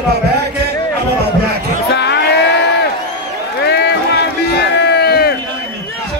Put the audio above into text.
Baba yake ama babu yake.